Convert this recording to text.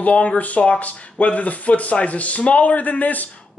Longer socks, whether the foot size is smaller than this.